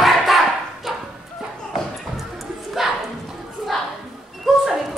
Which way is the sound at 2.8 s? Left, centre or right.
Centre.